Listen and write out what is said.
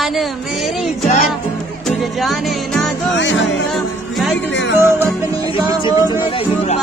मेरी जान, तुझे जाने ना दूंगा मैं तुझको अपनी बाहों में।